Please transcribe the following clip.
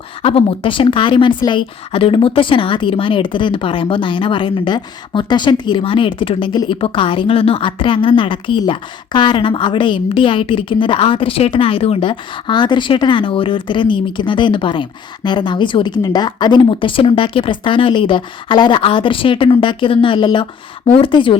അപ്പോൾ മുത്തശ്ശൻ കാര്യം മനസ്സിലായി, അതുകൊണ്ട് മുത്തശ്ശൻ ആ തീരുമാനം എടുത്തത് എന്ന് പറയുമ്പോൾ നയന പറയുന്നുണ്ട്, മുത്തശ്ശൻ തീരുമാനം എടുത്തിട്ടുണ്ടെങ്കിൽ ഇപ്പോൾ കാര്യങ്ങളൊന്നും അത്ര അങ്ങനെ നടക്കില്ല. കാരണം അവിടെ MD ആയിട്ടിരിക്കുന്നത് ആദർശേട്ടനായതുകൊണ്ട് ആദർശേട്ടനാണ് ഓരോരുത്തരെ നിയമിക്കുന്നത് എന്ന് പറയും. നേരെ നവി ചോദിക്കുന്നുണ്ട്, അതിന് മുത്തശ്ശൻ ഉണ്ടാക്കിയ പ്രസ്ഥാനമല്ലേ ഇത്, അല്ലാതെ ആദർശേട്ടൻ ഉണ്ടാക്കിയതൊന്നും അല്ലല്ലോ. മൂർത്തി.